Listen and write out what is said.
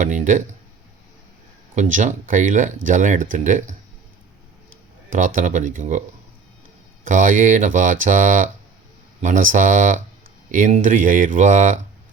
பண்ணிட்டு கொஞ்சம் கையில் ஜலம் எடுத்துட்டு பிரார்த்தனை பண்ணிக்கோங்க. காயேன வாச்சா மனசா இந்திரியைர்வா.